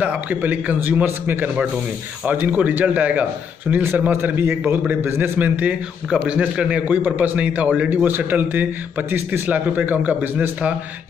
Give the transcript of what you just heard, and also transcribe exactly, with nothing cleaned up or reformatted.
आपके पहले कंज्यूमर्स में कन्वर्ट होंगे और जिनको रिजल्ट आएगा। सुनील शर्मा सर भी एक बहुत बड़े बिजनेसमैन थे, उनका बिजनेस करने का कोई पर्पस नहीं था, ऑलरेडी वो सेटल थे, पच्चीस तीस लाख रुपए का उनका बिजनेस था।